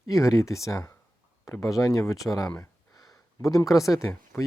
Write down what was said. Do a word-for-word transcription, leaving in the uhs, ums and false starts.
І грітися при бажанні вечорами. Будемо красити.